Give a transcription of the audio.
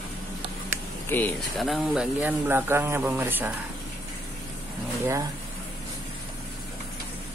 Oke, sekarang bagian belakangnya pemirsa. Ini dia.